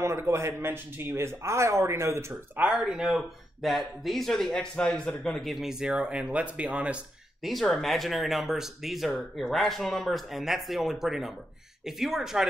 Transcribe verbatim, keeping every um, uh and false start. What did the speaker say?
Wanted to go ahead and mention to you is I already know the truth. I already know that these are the x values that are gonna give me zero, and let's be honest, these are imaginary numbers, these are irrational numbers, and that's the only pretty number. If you were to try to